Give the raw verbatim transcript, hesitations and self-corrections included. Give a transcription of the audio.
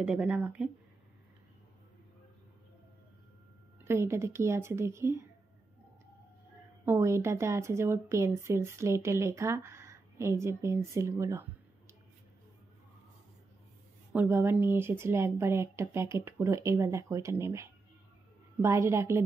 দেবেন আমাকে। তো এটাতে কি আছে দেখি। ও, এটাতে আছে যে ওর পেন্সিল, স্লেটে লেখা, এই যে পেন্সিলগুলো ওর বাবা নিয়ে এসেছিলো একবারে একটা প্যাকেট পুরো। এবার দেখো এটা নেবে, বাইরে রাখলে।